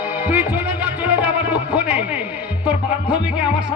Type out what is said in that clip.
তুই চলে যা, চলে যা, আমার দুঃখ নেই। তোর বান্ধবীকে আমার।